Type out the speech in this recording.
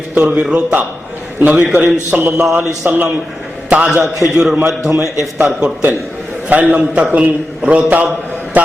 ইফতার রোতাব। নবী করিম সাল্লাল্লাহু আলাইহি সাল্লাম তাজা খেজুরের মাধ্যমে ইফতার করতেন। ফাইলাম তাকুন রোতাব।